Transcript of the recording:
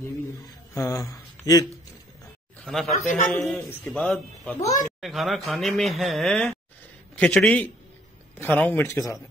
हाँ, ये खाना खाते हैं, इसके बाद बात करते हैं। खाना खाने में है खिचड़ी, खा रहा हूँ मिर्च के साथ।